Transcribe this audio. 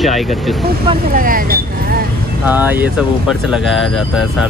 चाय का चुस्की ऊपर से लगाया जाता है। हाँ, ये सब ऊपर से लगाया जाता है सारा।